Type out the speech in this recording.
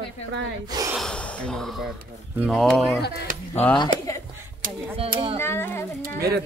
No. Ah. Mire.